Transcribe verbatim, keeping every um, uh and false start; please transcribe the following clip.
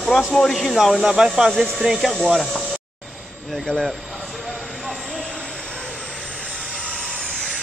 Próxima original, ainda vai fazer esse trem aqui agora. E aí, galera?